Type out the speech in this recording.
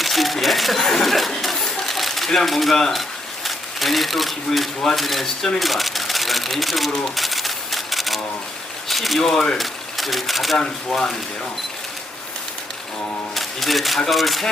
그게 그냥 뭔가 괜히 또 기분이 좋아지는 시점인 것 같아요. 제가 개인적으로 12월을 가장 좋아하는데요. 이제 다가올 새해.